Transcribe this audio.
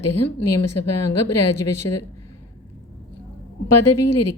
അദ്ദേഹം നിയമസഭാ അംഗം രാജിവെച്ചത്. പദവിയിലിരിക്കെ.